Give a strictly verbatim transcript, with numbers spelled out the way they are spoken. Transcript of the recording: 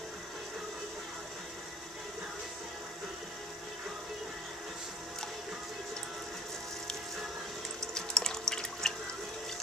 (no speech)